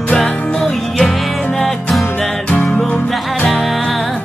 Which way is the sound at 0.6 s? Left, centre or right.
Centre.